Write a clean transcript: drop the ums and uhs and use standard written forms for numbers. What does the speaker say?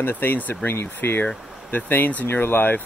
The things that bring you fear, the things in your life.